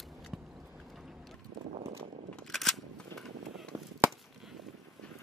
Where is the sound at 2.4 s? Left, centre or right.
Centre.